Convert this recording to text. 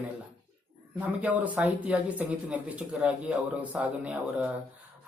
ನಮಗೆ ಅವರು ಸಾಹಿತಿಯಾಗಿ, ಸಂಗೀತ ನಿರ್ದೇಶಕರಾಗಿ ಅವರ ಸಾಧನೆ, ಅವರ.